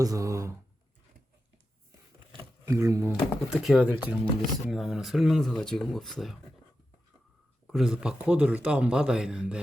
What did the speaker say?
그래서 이걸 뭐 어떻게 해야 될지는 모르겠습니다만 설명서가 지금 없어요. 그래서 바코드를 다운받아야 했는데.